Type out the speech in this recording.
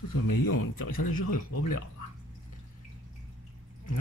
这个没用，整下来之后也活不了了。你看。